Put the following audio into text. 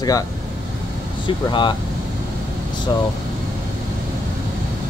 I got super hot, so.